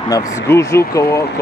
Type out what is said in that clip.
Na wzgórzu koło